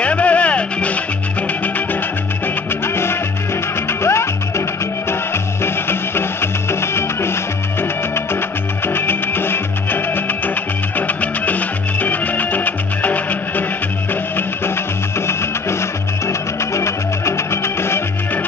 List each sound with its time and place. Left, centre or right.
0.0 s music: centre
4.0 s music: left
8.8 s music: left
15.1 s music: left